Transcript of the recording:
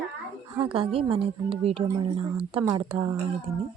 ಹಾಗಾಗಿ ಮನೆಗೊಂದು ವೀಡಿಯೋ ಮಾಡೋಣ ಅಂತ ಮಾಡ್ತಾ ಇದ್ದೀನಿ.